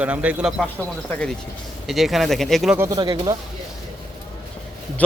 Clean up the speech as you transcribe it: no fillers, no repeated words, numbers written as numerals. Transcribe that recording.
আমরা এগুলো 550 টাকা দিচ্ছি। এই যে এখানে দেখেন, এগুলো কত টাকা? এগুলো?